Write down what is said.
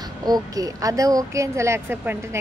Okay, அதை ஓகேன்னு சொல்லி அக்செப்ட் பண்ணிட்டு.